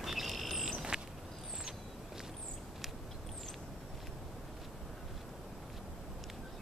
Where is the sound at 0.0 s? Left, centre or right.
Centre.